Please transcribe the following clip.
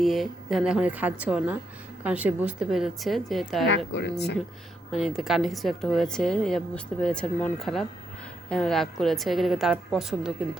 দিয়ে যেন এখন খাচ্ছেও না, কারণ সে বুঝতে পেরেছে যে তার মানে কানে কিছু একটা হয়েছে, এরা বুঝতে পেরেছে মন খারাপ, রাগ করেছে। এগুলো তার পছন্দ কিন্তু।